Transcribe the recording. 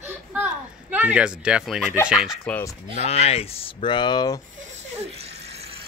You guys definitely need to change clothes. Nice, bro.